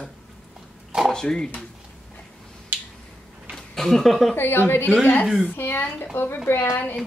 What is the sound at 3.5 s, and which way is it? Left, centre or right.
Speech, centre.